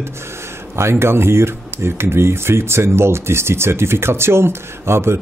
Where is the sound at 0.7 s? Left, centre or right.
Right.